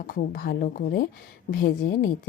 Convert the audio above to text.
খুব ভালো করে ভেজে নিতে।